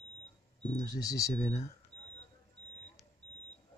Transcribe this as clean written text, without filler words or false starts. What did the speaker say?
No sé si se verá.